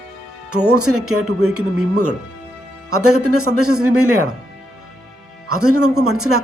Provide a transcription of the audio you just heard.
ട്രോൾസിനൊക്കെ ആയിട്ട് ഉപയോഗിക്കുന്ന മിമ്മുകൾ അദ്ദേഹത്തിന്റെ സന്ദേശ സിനിമയിലെയാണ്. അതിന് നമുക്ക് മനസ്സിലാക്കാം.